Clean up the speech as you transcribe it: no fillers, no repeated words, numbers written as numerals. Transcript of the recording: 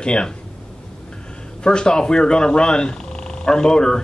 Can. First off, we are going to run our motor.